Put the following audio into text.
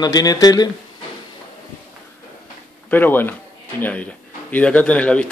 No tiene tele, pero bueno, tiene aire. Y de acá tenés la vista.